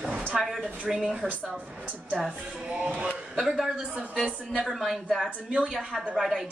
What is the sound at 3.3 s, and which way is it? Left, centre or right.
A woman's voice, centre.